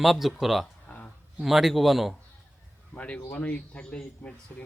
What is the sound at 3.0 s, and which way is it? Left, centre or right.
Speech, left.